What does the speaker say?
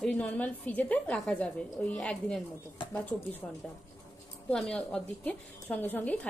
ওই নর্মাল ফ্রিজেতে রাখা যাবে ওই একদিনের মতো বা 24 ঘন্টা। তো আমি অর্ধেককে সঙ্গে সঙ্গেই।